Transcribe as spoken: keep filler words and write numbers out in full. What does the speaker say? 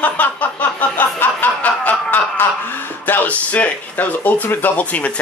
That was sick. That was ultimate double team attack.